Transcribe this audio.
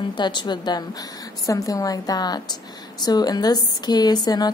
In touch with them, something like that. So in this case, they're not.